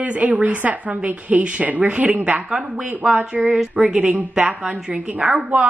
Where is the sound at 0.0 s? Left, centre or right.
Right.